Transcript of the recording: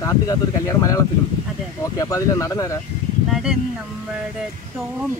കാത്തു കാത്തൊരു കല്യാണം മലയാള ഫിലിം. അതെ. ഓക്കെ, അപ്പൊ അതിലെ നടനാരാ? നടൻ നമ്മുടെ ടോമി.